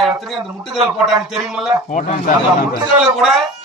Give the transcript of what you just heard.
இடத்துலயும் அந்த முட்டுக்கல் போட்டாங்க தெரியுமில்ல? அந்த முட்டுக்கல்ல கூட.